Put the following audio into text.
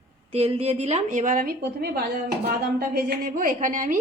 তেল দিয়ে দিলাম। এবার আমি প্রথমে বাদামটা ভেজে নেব। এখানে আমি